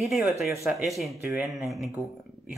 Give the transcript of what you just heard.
Videoita, joissa esiintyy ennen niin kuin.